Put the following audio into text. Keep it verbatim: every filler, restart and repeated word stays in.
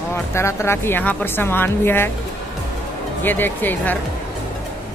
और तरह तरह की यहाँ पर सामान भी है। ये देखिए इधर।